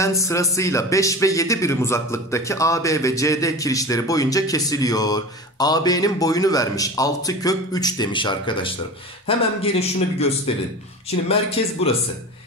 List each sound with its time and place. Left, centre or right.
0.0 s a man's voice: centre